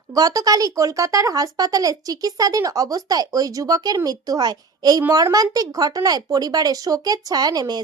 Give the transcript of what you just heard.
গতকালই কলকাতার হাসপাতালে চিকিৎসাধীন অবস্থায় ওই যুবকের মৃত্যু হয়। এই মর্মান্তিক ঘটনায় পরিবারে শোকের ছায়া নেমে।